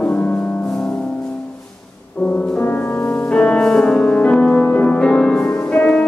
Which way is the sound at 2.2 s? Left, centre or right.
Centre.